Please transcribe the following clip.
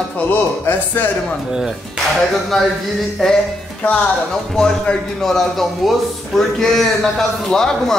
Falou, é sério, mano. É. A regra do narguile é clara, não pode narguile no horário do almoço, porque na casa do lago, mano,